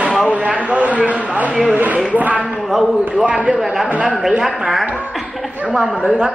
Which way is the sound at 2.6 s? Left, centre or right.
Centre.